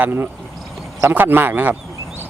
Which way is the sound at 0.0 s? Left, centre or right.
Right.